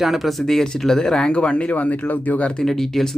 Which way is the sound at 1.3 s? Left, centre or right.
Left.